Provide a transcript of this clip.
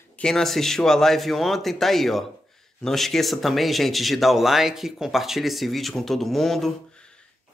Quem não assistiu a live ontem, tá aí, ó. Não esqueça também, gente, de dar o like, compartilhe esse vídeo com todo mundo.